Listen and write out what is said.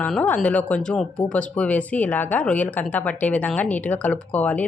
అందులో కొంచెం ఉప్పు పసుపు వేసి ఇలాగా రొయ్యలకంతా పట్టే విధంగా నీట్గా కలుపుకోవాలి.